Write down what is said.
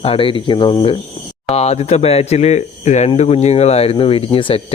അടയിരിക്കുന്നുണ്ട്. ആദ്യത്തെ ബാച്ചിൽ 2 കുഞ്ഞുങ്ങളായിരുന്നു വിരിഞ്ഞ് സെറ്റ്.